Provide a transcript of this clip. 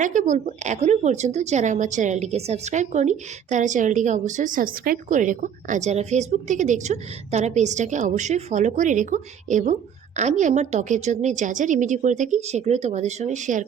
আগে বলবো, এখনও পর্যন্ত যারা আমার চ্যানেলটিকে সাবস্ক্রাইব করনি তারা চ্যানেলটিকে অবশ্যই সাবস্ক্রাইব করে রেখো, আর যারা ফেসবুক থেকে দেখছো তারা পেজটাকে অবশ্যই ফলো করে রেখো। এবং আমি আমার ত্বকের যত্নে যা যা রেমেডি করে থাকি সেগুলো তোমাদের সঙ্গে শেয়ার।